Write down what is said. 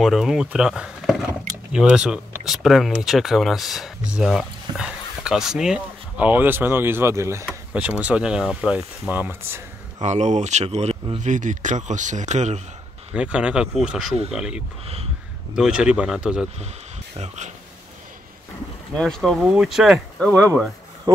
More unutra. I ovdje su spremni i čekaju nas za kasnije. A ovdje smo jednog izvadili, pa ćemo sad od njega napraviti mamac. Ali ovo će gore. Vidi kako se krv. Nekad pušta šuga lipo. Doće riba na to zato. Evo ga. Nešto vuče. Evo je.